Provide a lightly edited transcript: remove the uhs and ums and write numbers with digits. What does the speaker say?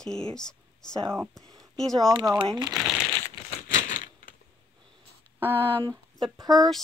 to use. So these are all going. The purse.